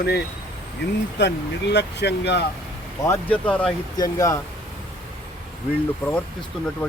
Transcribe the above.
ఇంత నిర్లక్ష్యంగా, బాధ్యతారాహిత్యంగా వీళ్ళు ప్రవర్తిస్తున్నటువంటి.